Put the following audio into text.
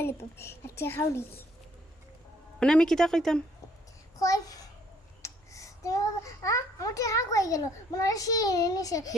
Lollipop আর টেকাও নেই। মানে আমি কিতা কইতাম? কই তুমি আমার টেকা কই গেল? মনে হয় সে নিছে।